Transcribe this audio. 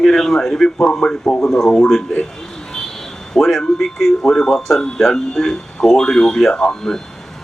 നിന്ന് അരുവിപ്പുറം വഴി പോകുന്ന റോഡില്ലേ, ഒരു MPക്ക് ഒരു ബസ്സിൽ 2 കോടി രൂപ അന്ന്.